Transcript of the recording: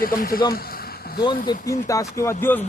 कम से कम 2 ते 3 तास किंवा दिवस.